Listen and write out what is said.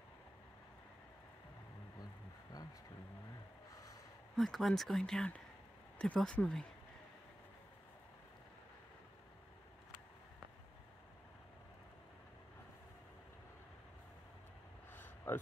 Going faster than Look, one's going down. They're both moving. I.